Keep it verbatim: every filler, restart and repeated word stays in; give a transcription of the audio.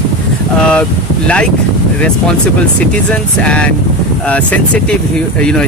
Uh, like responsible citizens and uh, sensitive, you know.